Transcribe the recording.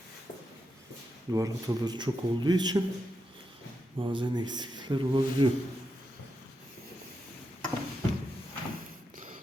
Duvar hataları çok olduğu için bazen eksiklikler olabiliyor.